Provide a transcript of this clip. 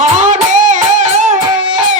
হরে।